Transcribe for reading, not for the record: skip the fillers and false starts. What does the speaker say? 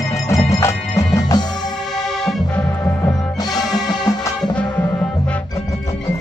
(no speech)